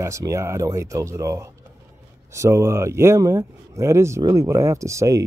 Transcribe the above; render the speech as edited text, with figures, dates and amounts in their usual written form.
Ask me, I don't hate those at all. So, yeah, man, that is really what I have to say.